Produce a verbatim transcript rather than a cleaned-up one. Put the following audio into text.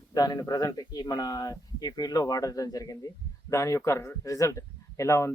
దానిని ప్రజెంట్ ఈ మన ఈ ఫీల్డ్లో వాడడం జరిగింది. దాని యొక్క రిజల్ట్ ఎలా ఉంది?